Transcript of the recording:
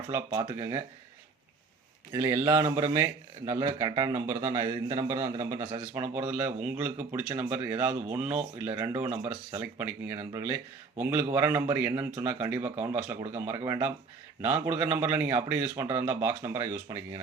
கேர்ஃபுல்லாக பார்த்துக்கோங்க. இதில் எல்லா நம்பருமே நல்ல கரெக்டான நம்பர் தான். நான் இந்த நம்பர் தான் அந்த நம்பர் நான் சஜஸ்ட் பண்ண போகிறதில்ல. உங்களுக்கு பிடிச்ச நம்பர் ஏதாவது ஒன்றோ இல்லை ரெண்டோ நம்பர் செலக்ட் பண்ணிக்கோங்க நண்பர்களே. உங்களுக்கு வர நம்பர் என்னன்னு சொன்னால் கண்டிப்பாக கமெண்ட் பாக்ஸில் கொடுக்க மறக்க வேண்டாம். நான் கொடுக்குற நம்பரில் நீங்கள் அப்படியே யூஸ் பண்ணுறதா இருந்தால் பாக்ஸ் நம்பராக யூஸ் பண்ணிக்கோங்க.